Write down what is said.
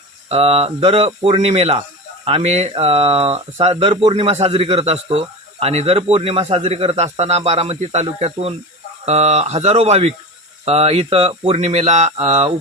दर पौर्णिमेला आम्ही दर पौर्णिमा साजरी करत असतो आणि दर पौर्णिमा साजरी करत असताना बारामती तालुक्यातून हजारो भाविक इथं पौर्णिमेला.